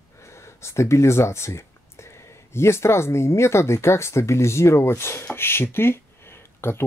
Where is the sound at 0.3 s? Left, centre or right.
Left.